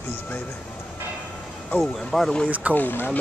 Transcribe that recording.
Peace, baby. Oh, and by the way, it's cold, man.